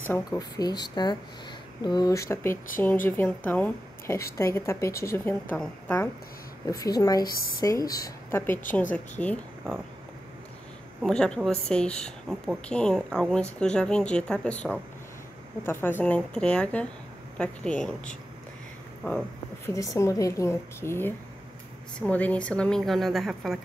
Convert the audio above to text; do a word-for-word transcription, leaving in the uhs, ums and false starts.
Que eu fiz, tá? Dos tapetinhos de vintão, hashtag tapete de vintão, tá? Eu fiz mais seis tapetinhos aqui, ó. Vou mostrar pra vocês um pouquinho, alguns que eu já vendi, tá, pessoal? Vou tá fazendo a entrega pra cliente. Ó, eu fiz esse modelinho aqui. Esse modelinho, se eu não me engano, é da Rafaela.